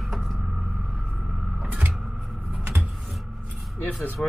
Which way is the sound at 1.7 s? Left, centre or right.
Right.